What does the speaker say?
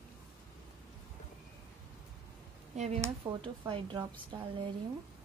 ये अभी मैं 4 to 5 drops डाल ले रही हूँ।